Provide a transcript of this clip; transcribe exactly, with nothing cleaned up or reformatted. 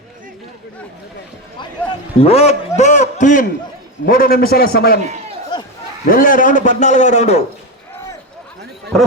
ఏక్ దో తీన్, మూడు నిమిషాల సమయం. వెళ్ళే రౌండ్ పద్నాలుగో రౌండ్.